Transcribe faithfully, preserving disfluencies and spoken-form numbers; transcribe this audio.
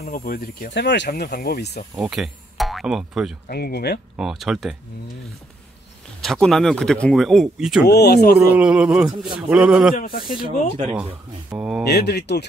하는 거 보여드릴게요. 세 마리 잡는 방법이 있어. 오케이. 한번 보여줘. 안 궁금해요? 어, 절대. 음. 잡고 나면 그때 궁금해. 오, 입질. 오, 왔어, 왔어. 올라올라. 딱 해주고 기다리세요. 어. 얘네들이 또.